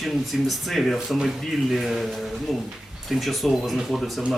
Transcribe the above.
Ці місцеві автомобіль ну, тимчасово знаходився в